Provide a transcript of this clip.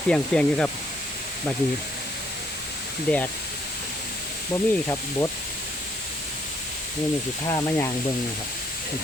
เปียงเปียงอยู่ครับ บัดนี้ แดด บ่มีครับบด นี่สิผ้ามายางเบิงนะครับ